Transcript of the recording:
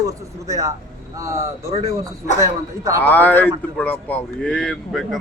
Versus ಹೃದಯ, ದರೋಡೆ versus ಹೃದಯವಂತ ಈ ತರ. ಆಯ್ತು ಬಿಡಪ್ಪ, ಅವ್ರು ಏನ್ ಬೇಕಾದ್ರೆ.